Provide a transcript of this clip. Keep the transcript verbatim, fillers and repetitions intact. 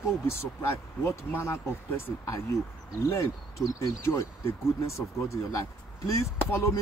Will be surprised, what manner of person are you? Learn to enjoy the goodness of God in your life. Please follow me.